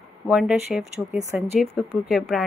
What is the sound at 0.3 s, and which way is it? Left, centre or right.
Speech, centre.